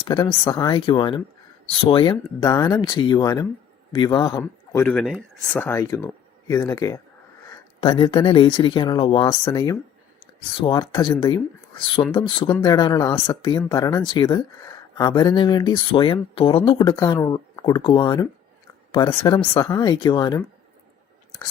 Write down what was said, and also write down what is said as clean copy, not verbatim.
പരസ്പരം സഹായിക്കുവാനും സ്വയം ദാനം ചെയ്യുവാനും വിവാഹം ഒരുവനെ സഹായിക്കുന്നു. ഇതിനൊക്കെയാണ് തന്നിൽ തന്നെ ലയിച്ചിരിക്കാനുള്ള വാസനയും സ്വാർത്ഥചിന്തയും സ്വന്തം സുഖം തേടാനുള്ള ആസക്തിയും തരണം ചെയ്ത് അപരനു വേണ്ടി സ്വയം തുറന്നു കൊടുക്കുവാനും പരസ്പരം സഹായിക്കുവാനും.